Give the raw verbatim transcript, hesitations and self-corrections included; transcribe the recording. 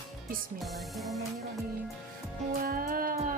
Bismillahirrahmanirrahim. Wow.